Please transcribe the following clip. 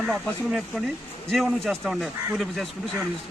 పశువులు మేపుకొని జీవనం చేస్తూ ఉండారు, కూలీ చేసుకుంటూ జీవనం చేస్తూ.